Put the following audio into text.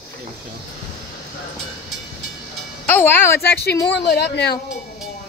Oh wow, it's actually more lit up now.